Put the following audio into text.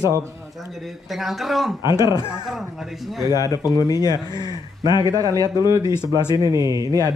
Sob. Sekarang jadi tank angker, Om. Angker. Angker, nggak ada isinya. Nggak ada penghuninya. Nah, kita akan lihat dulu di sebelah sini nih. Ini ada.